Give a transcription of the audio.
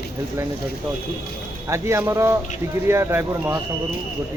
ହେଲ୍ପଲାଇନରେ ଜଡ଼ିତ ଅଛୁ। ଆଜି ଆମର ତିଗିରିଆ ଡ୍ରାଇଭର ମହାସଂଘରୁ ଗୋଟିଏ।